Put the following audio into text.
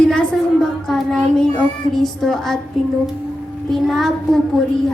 Sinasamba ka namin, O Kristo, at pinapupurihan.